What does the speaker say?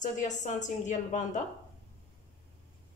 6 ديال السنتيم ديال الباندا.